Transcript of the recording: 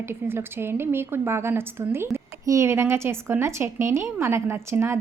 టిఫిన్స్లోకి చేయండి, మీకు బాగా నచ్చుతుంది. ఈ విధంగా చేసుకున్న చట్నీని మనకు నచ్చిన